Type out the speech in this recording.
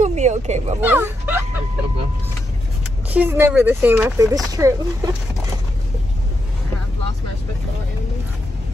You'll be okay, Bubba. She's never the same after this trip. I've lost my respect for all animals.